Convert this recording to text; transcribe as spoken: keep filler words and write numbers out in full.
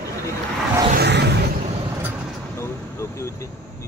नऊ लोकी होती.